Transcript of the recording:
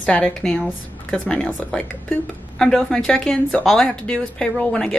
Static nails, because my nails look like poop. I'm done with my check-in, so all I have to do is payroll when I get